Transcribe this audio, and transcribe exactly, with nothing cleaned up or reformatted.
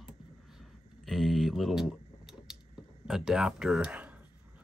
A little adapter.